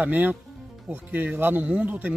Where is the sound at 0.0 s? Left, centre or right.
Right.